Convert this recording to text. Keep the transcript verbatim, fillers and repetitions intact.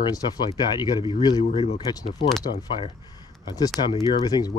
And stuff like that, you gotta be really worried about catching the forest on fire. At this time of year, everything's